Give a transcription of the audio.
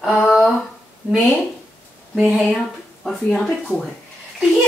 मैं है यहाँ पे और फिर यहाँ पे को है। तो ये।